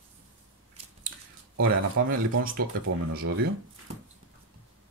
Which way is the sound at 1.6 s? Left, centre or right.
Right.